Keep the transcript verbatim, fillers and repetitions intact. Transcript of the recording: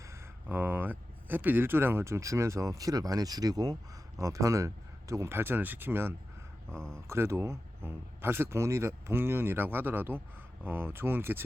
어, 햇빛 일조량을 좀 주면서 키를 많이 줄이고 어, 변을 조금 발전을 시키면 어, 그래도 어, 발색 복륜이라고 하더라도 어, 좋은 개체.